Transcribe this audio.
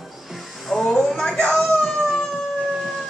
Oh my god!